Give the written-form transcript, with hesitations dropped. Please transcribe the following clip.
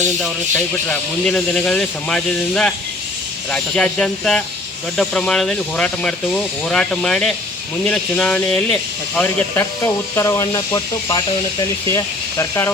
ಅವ್ರನ್ನ ಕೈ ಬಿಟ್ಟರೆ ಮುಂದಿನ ದಿನಗಳಲ್ಲಿ ಸಮಾಜದಿಂದ ರಾಜ್ಯಾದ್ಯಂತ ದೊಡ್ಡ ಪ್ರಮಾಣದಲ್ಲಿ ಹೋರಾಟ ಮಾಡ್ತೇವೆ. ಹೋರಾಟ ಮಾಡಿ ಮುಂದಿನ ಚುನಾವಣೆಯಲ್ಲಿ ಅವರಿಗೆ ತಕ್ಕ ಉತ್ತರವನ್ನು ಕೊಟ್ಟು ಪಾಠವನ್ನು ಕಲಿಸಿ ಸರ್ಕಾರ.